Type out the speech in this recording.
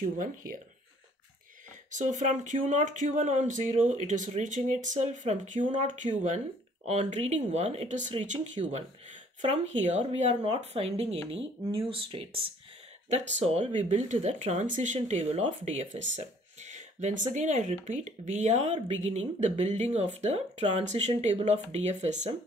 Q1 here. So from Q0 Q1 on 0, it is reaching itself. From Q0 Q1 on reading 1, it is reaching Q1. From here, we are not finding any new states. That's all. We built the transition table of DFSM. Once again, I repeat, we are beginning the building of the transition table of DFSM.